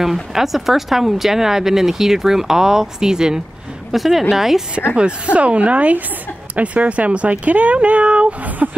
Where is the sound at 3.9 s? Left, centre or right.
Centre.